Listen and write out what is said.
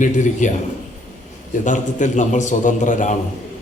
ഇട്ടിരിക്കുകയാണ്. യഥാർത്ഥത്തിൽ നമ്മൾ സ്വതന്ത്രരാണ്.